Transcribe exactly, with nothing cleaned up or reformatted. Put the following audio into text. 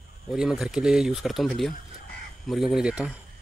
और ये मैं घर के लिए यूज़ करता हूँ भिंडियाँ, मुर्गियों को नहीं देता।